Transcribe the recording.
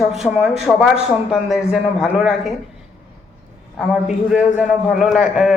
সব সময় সবার সন্তানদের যেন ভালো রাখে, আমার পিহুরেও যেন ভালো।